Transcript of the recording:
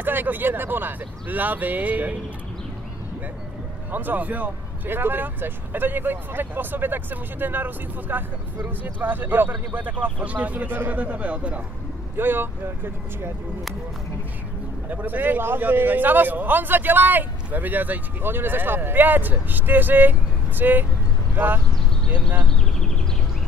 Zdeněk vidět nebo ne? Lavy. Ne? Honzo, Je dobrý, chceš. Je to několik fotek po sobě, tak se můžete na různých fotkách různě tvářit, ale první bude taková formální. Počkej, Filipe, jdu vedle tebe, jo, teda. Jo. Počkej, já ti uhnu. A nebudeme si dělat zajíčky, Honzo, dělej! Budeme dělat zajíčky. Oni nezašlápne. 5, 4, 3, 2, 1.